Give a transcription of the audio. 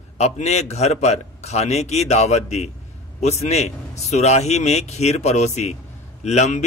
अपने घर पर खाने की दावत दी। उसने सुराही में खीर परोसी। लंबी।